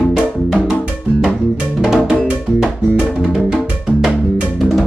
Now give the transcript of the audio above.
(no speech)